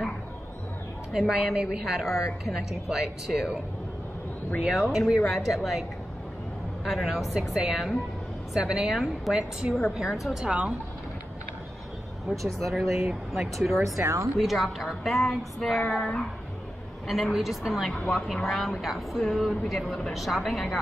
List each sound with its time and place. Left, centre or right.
1.1 s speech: centre
4.6 s a woman's voice: centre
12.5 s speech: centre
13.8 s a woman's voice: right
14.4 s speech: centre